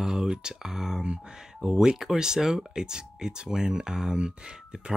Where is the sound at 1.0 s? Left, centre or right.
Right.